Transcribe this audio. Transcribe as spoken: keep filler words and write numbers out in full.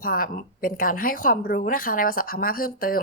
ความเป็นการให้ความรู้นะคะในภาษาพม่าเพิ่มเติม